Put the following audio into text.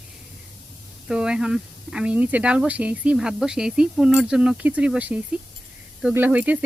তো এখন আমি নিচে ডাল বসিয়েছি, ভাত বসিয়েছি, পূর্ণর জন্য খিচুড়ি বসিয়েছি। তো ওগুলো হইতেছে।